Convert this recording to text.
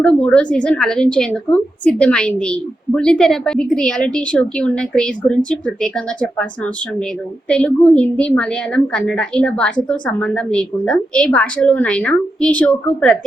మూడో సీజన్ అలరించేందుకు సిద్ధమైంది. బుల్లితెరపై big reality షోకి ఉన్న క్రేజ్ గురించి ప్రత్యేకంగా చెప్పాల్సిన అవసరం లేదు. తెలుగు, హిందీ, మలయాళం, కన్నడ ఇలా భాషతో సంబంధం లేకుండా ఏ భాషలోనైనా ఈ షోకు ప్రత్యేక.